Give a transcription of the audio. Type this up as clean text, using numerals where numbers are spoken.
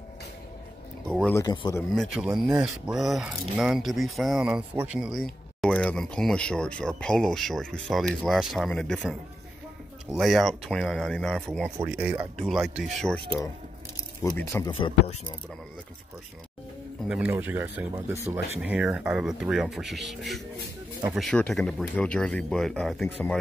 But we're looking for the Mitchell and Ness, bruh. None to be found, unfortunately. Way of them Puma shorts or polo shorts. We saw these last time in a different layout, $29.99 for 148. I do like these shorts though. Would be something for the personal, but I'm not looking for personal. I never know what you guys think about this selection here. Out of the three, I'm for sure taking the Brazil jersey, but I think somebody